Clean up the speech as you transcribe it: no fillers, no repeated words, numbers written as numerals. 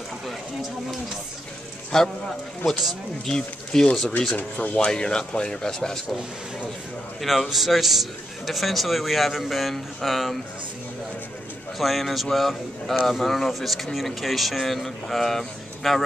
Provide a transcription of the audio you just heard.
To play. What's do you feel is the reason for why you're not playing your best basketball? You know, starts defensively we haven't been playing as well. I don't know if it's communication, not.